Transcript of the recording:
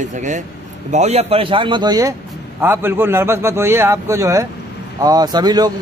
सके। तो बाबू जी आप परेशान मत होइए, आप बिल्कुल नर्वस मत होइए। आपको जो है सभी लोग।